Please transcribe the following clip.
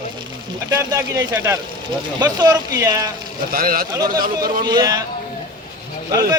18 દાગીના છે, 18. 200 રૂપિયા. તારે રાજકોટ ચાલુ કરવાનું. રૂપિયા.